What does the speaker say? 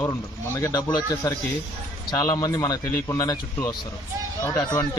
ఎవరు ఉండరు. మన దగ్గర డబ్బులు వచ్చేసరికి చాలామంది మనకు తెలియకుండానే చుట్టూ వస్తారు. కాబట్టి అటువంటి